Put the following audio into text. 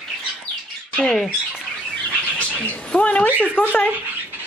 Two. Go on, Oasis, go outside.